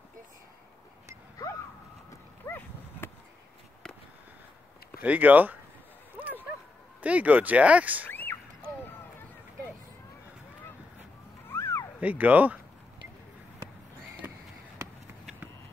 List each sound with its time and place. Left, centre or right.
2.4 s a sound: left
5.0 s speech: centre
7.0 s speech: centre
8.1 s a sound: left
11.5 s cat: left
12.0 s speech: centre